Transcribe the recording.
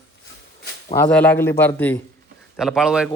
माझा लागली पार ती, त्याला पळवाय.